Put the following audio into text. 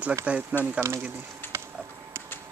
लगता है इतना निकालने के लिए?